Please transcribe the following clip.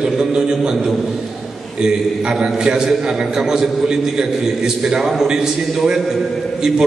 Londoño cuando arrancamos a hacer política, que esperaba morir siendo verde, y por